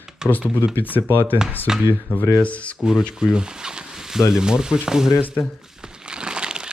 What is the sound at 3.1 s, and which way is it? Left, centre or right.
Speech, centre.